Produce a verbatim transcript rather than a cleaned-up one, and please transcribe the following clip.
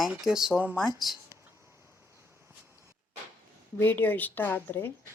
Thank you so much. Video ಇಷ್ಟ ಆದರೆ.